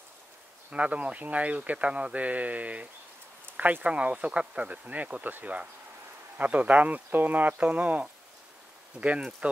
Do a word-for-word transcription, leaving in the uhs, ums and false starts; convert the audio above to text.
なども被害を受けたので、開花が遅かったですね、今年は。あと暖冬の後の厳冬。